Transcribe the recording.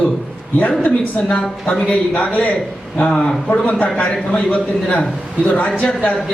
Health mix ಅನ್ನ ತಮಗೆ ಈಗಾಗಲೇ ಕೊಡುವಂತಹ ಕಾರ್ಯಕ್ರಮ ಇವತ್ತಿನ ದಿನ ಇದು ರಾಜ್ಯಾದ್ಯಂತ.